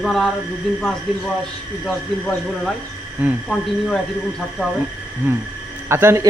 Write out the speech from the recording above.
আর 2 দিন 5 দিন বয়স কি 10 দিন বয়স বলে নয়, কন্টিনিউ একই রকম থাকতে হবে। আচ্ছা।